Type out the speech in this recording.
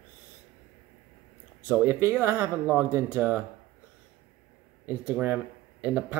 So if you haven't logged into Instagram in the